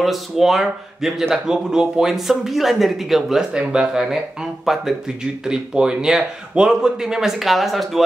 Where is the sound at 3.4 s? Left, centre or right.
Centre.